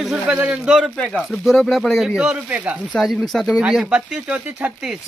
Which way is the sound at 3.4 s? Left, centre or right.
Centre.